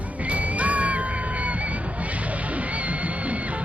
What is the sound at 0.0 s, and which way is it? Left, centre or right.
Music, right.